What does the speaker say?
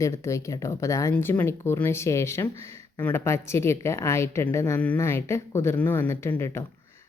എടുത്ത് വയ്ക്കാം കേട്ടോ. അപ്പോൾ അത് 5 മണിക്കൂറിന് ശേഷം നമ്മുടെ പച്ചരിയൊക്കെ ആയിട്ടുണ്ട്, നന്നായിട്ട് കുതിർന്ന് വന്നിട്ടുണ്ട് കേട്ടോ.